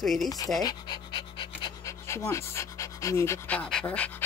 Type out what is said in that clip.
Sweetie, stay. She wants me to pat her.